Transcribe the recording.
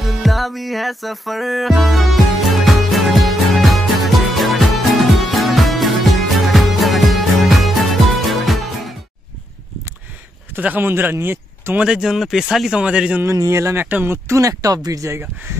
তো দেখো বন্ধুরা, নিয়ে তোমাদের জন্য স্পেশালি তোমাদের জন্য নিয়ে এলাম একটা নতুন একটা অফবিট জায়গা।